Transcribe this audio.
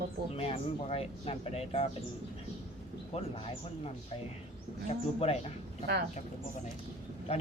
บ่ปู่ แม่น บ่ค่อยนั่นปานใด แต่ว่าเป็นคนหลายคนนั่นไป จับจุดบ่ได้นะ ค่ะ จับจุดบ่ปานใด